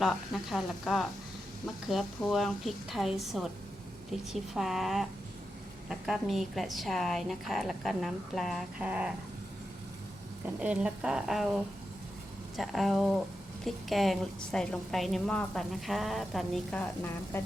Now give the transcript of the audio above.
เปราะนะคะ แล้วก็ มะเขือพวงพริกไทยสดพริกชี้ฟ้า แล้วก็มีกระชายนะคะ แล้วก็น้ำปลาค่ะ ก่อนอื่นแล้วก็ จะเอาพริกแกงใส่ลงไปในหม้อก่อนนะคะ ตอนนี้ก็น้ำก็